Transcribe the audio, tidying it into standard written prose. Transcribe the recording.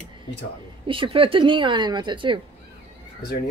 You taught me. You should put the neon in with it too. Is there neon?